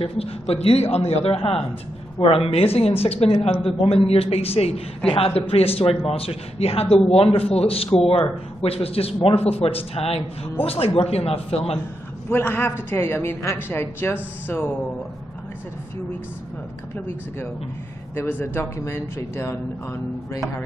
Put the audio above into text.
Films. But you, on the other hand, were amazing in 6 Million and the 1 Million Years BC. You had the prehistoric monsters. You had the wonderful score, which was just wonderful for its time. What was it like working on that film? And well, I have to tell you, I mean, actually, I just saw, I said a couple of weeks ago, there was a documentary done on Ray.